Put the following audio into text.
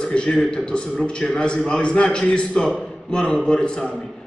Živite, to se drukčije naziva, ali znači isto, moramo boriti sami.